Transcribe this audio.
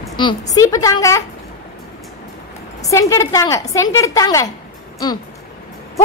சீப்பு தாங்க, சென்ட் எடுத்தாங்க, சென்ட் எடுத்தாங்க. ம்.